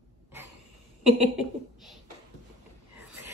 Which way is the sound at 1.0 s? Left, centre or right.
Centre.